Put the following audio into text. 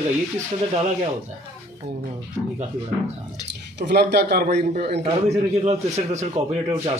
ये कि इसके अंदर डाला क्या होता है, ये काफ़ी बड़ा नुकसान है। तो फिलहाल क्या कार्रवाई इन पे? कार्रवाई सर इनके खिलाफ 63% कॉपीराइट और 400।